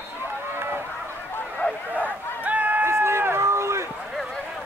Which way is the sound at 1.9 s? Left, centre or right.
Right.